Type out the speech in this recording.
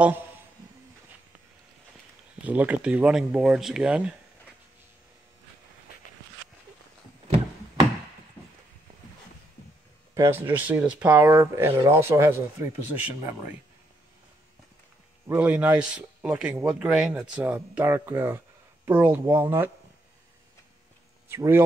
There's a look at the running boards again. Passenger seat is power, and it also has a 3-position memory. Really nice looking wood grain. It's a dark burled walnut. It's real.